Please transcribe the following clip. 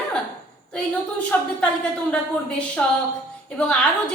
তো এই নতুন শব্দের তালিকা তোমরা করবে শখ, এবং আরও।